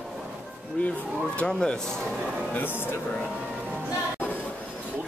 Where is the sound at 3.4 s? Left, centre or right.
Right.